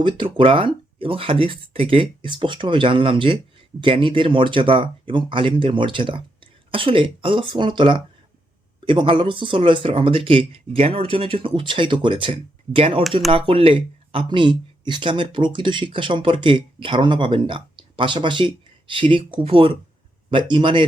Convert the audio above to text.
পবিত্র কোরআন এবং হাদিস থেকে স্পষ্টভাবে জানলাম যে জ্ঞানীদের মর্যাদা এবং আলেমদের মর্যাদা। আসলে আল্লাহ সুবহানাহু ওয়া তাআলা এবং আল্লাহ রসুল সাল্লাল্লাহু আলাইহি ওয়াসাল্লাম আমাদেরকে জ্ঞান অর্জনের জন্য উৎসাহিত করেছেন। জ্ঞান অর্জন না করলে আপনি ইসলামের প্রকৃত শিক্ষা সম্পর্কে ধারণা পাবেন না। পাশাপাশি শিরিক, কুফর বা ইমানের।